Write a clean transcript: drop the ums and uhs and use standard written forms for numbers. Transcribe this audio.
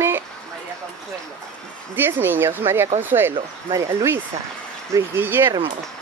María Consuelo. 10 niños: María Consuelo, María Luisa, Luis Guillermo,